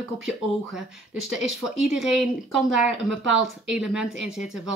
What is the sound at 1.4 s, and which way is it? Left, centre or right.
Speech, right.